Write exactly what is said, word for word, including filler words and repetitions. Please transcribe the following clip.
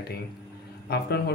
After.